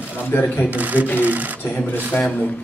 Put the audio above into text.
And I'm dedicating this victory to him and his family.